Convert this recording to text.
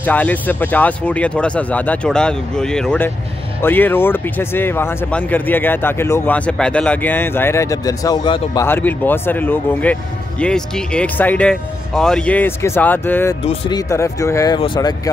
40 से 50 फुट या थोड़ा सा ज़्यादा चौड़ा ये रोड है और ये रोड पीछे से वहाँ से बंद कर दिया गया है ताकि लोग वहाँ से पैदल आगे आएँ। ज़ाहिर है जब जलसा होगा तो बाहर भी बहुत सारे लोग होंगे। ये इसकी एक साइड है और ये इसके साथ दूसरी तरफ जो है वो सड़क का।